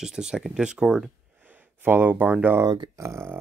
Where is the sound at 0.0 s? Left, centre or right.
Centre.